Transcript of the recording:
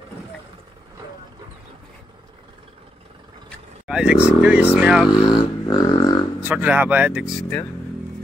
Guys देख सकते हो इसमें आप छोटा ढाबा है, देख सकते हो।